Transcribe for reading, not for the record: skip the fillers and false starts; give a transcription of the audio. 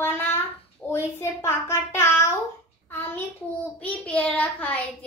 না ওই সে পাকাটাও। আমি খুবই পেয়ারা খাই।